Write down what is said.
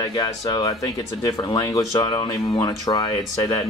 Guys, so I think it's a different language, so I don't even want to try and say that.